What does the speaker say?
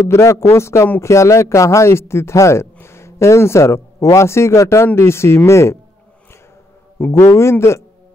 मुद्रा कोष का मुख्यालय कहाँ स्थित है? आंसर वाशिंगटन DC में। गोविंद।